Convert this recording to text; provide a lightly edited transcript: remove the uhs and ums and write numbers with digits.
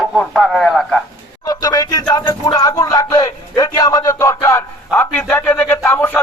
পাড়ার এলাকা। করতে হবে এটি যাতে কোনো আগুন লাগলে এটি আমাদের দরকার। আপনি দেখে দেখে তামশা।